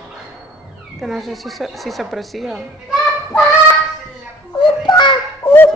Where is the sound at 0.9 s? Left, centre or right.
Centre.